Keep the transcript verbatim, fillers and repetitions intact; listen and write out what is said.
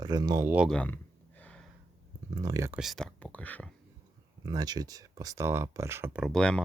Renault Logan. Ну, якось так поки що. Значить, постала перша проблема.